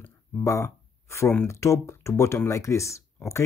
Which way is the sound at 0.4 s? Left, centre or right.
Left.